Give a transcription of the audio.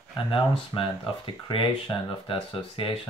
Announcement of the creation of the Association.